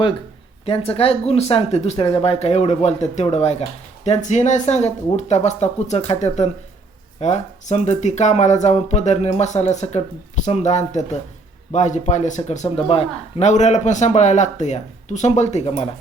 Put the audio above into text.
बघ, त्यांचं काय गुण सांगते. दुसऱ्याच्या बायका एवढं बोलतात, तेवढं बायका त्यांचं हे नाही सांगत. उठता बसता कुचं खात्यात. हा, समजा ती कामाला जाऊन पदरने मसाला सकट समजा आणत्यात, भाजीपाल्या सकट समजा. नवऱ्याला पण सांभाळायला लागतं या. तू सांभाळते का मला?